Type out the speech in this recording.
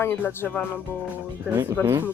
Dla drzewa, no bo teraz jest bardzo smutno.